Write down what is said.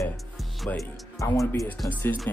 But I want to be as consistent.